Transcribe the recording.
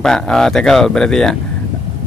Pak, tegel berarti ya.